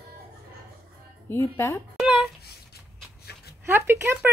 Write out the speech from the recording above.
You bad? Happy camper.